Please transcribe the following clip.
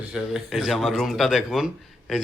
এই যে আমার রুমটা দেখুন। এই।